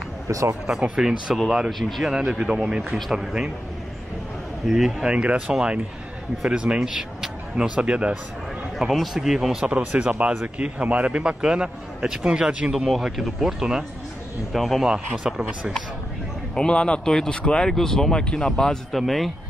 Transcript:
O pessoal que tá conferindo o celular hoje em dia, né? Devido ao momento que a gente tá vivendo. E é ingresso online. Infelizmente, não sabia dessa. Mas vamos seguir, vou mostrar pra vocês a base aqui. É uma área bem bacana. É tipo um jardim do morro aqui do Porto, né? Então vamos lá, mostrar pra vocês. Vamos lá na Torre dos Clérigos, vamos aqui na base também.